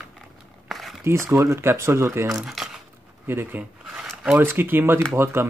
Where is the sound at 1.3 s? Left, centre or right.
Right.